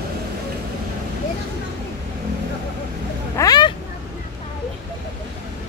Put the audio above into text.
Ha?